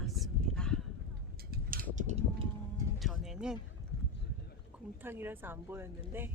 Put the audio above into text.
왔습니다. 전에는 곰탕이라서 안 보였는데.